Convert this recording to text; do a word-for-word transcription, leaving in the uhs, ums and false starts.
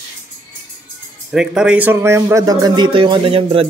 Rekta razor na yan, Brad. Hanggang dito yung ano niyan, Brad.